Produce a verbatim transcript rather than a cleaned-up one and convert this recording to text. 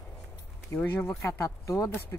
E hoje eu vou catar todas.